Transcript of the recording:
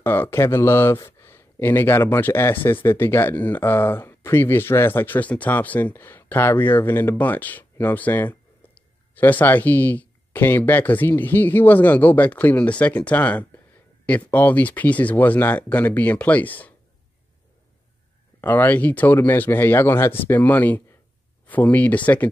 Kevin Love, and they got a bunch of assets that they got in previous drafts like Tristan Thompson, Kyrie Irving, and the bunch. You know what I'm saying? So that's how he came back, because he wasn't going to go back to Cleveland the second time if all these pieces was not going to be in place. All right? He told the management, hey, y'all going to have to spend money for me the second